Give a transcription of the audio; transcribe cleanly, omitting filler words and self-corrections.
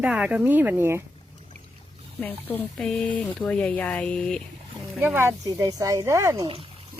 ดาก็มีบัดนี้ แมงปงเป้งทั่วใหญ่ๆ อย่าว่าสิได้ใส่เด้อนี่